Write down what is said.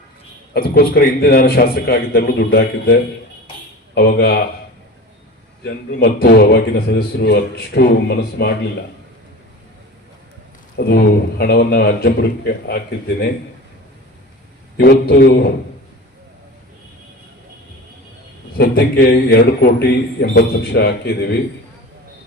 ಅದಕ್ಕೋಸ್ಕರ ಹಿಂದೆ ನಾನು ಶಾಸಕ ಆಗಿದ್ದಾಗಲೂ ದುಡ್ಡು ಹಾಕಿದ್ದೆ. ಅವಾಗ ಜನರು ಮತ್ತು ಅವಾಗಿನ ಸದಸ್ಯರು ಅಷ್ಟು ಮನಸ್ಸು ಮಾಡಲಿಲ್ಲ. ಅದು ಹಣವನ್ನು ಅಜ್ಜಂಪುರಕ್ಕೆ ಹಾಕಿದ್ದೇನೆ. ಇವತ್ತು ಸದ್ಯಕ್ಕೆ 2 ಕೋಟಿ 80 ಲಕ್ಷ ಹಾಕಿದ್ದೀವಿ.